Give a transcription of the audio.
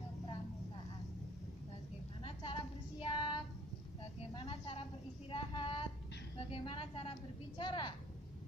Kepramukaan. Bagaimana cara bersiap, bagaimana cara beristirahat, bagaimana cara berbicara.